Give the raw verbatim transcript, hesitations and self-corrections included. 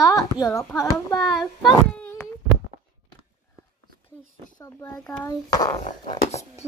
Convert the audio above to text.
You're not part of my family. Just place you somewhere, guys. Just